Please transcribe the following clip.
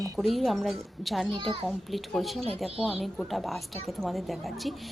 করেই আমরা জার্নিটা কমপ্লিট করেছিলাম। এই দেখো আমি গোটা বাসটাকে তোমাদের দেখাচ্ছি।